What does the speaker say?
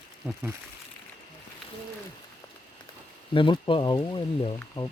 ಮುಲ್ಪ ಅವು ಎಲ್ಲಿ ಅವು.